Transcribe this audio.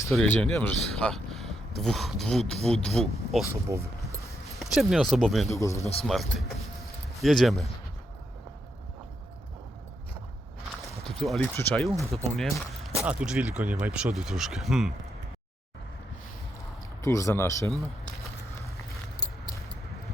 Historię jedziemy, nie wiem, że dwuosobowy. Siedmioosobowy niedługo będą smarty. Jedziemy. A tu Ali przyczaił? Zapomniałem. A tu drzwi tylko nie ma i przodu troszkę. Tuż za naszym.